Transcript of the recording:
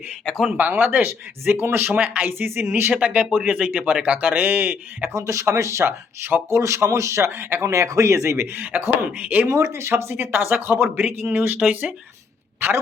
এখন বাংলাদেশ যে কোনো সময় আইসিসির নিষেধাজ্ঞায় পড়িয়ে যাইতে পারে কাকারে। এখন তো সমস্যা, সকল সমস্যা এখন এক হইয়া যাইবে। এখন এই মুহূর্তে সবচেয়ে তাজা খবর, ব্রেকিং নিউজটা হইছে। ফারুক।